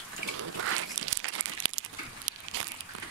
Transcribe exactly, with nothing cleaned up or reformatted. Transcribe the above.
(no speech)